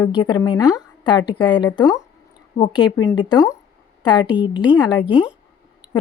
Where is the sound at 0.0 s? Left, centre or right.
Centre.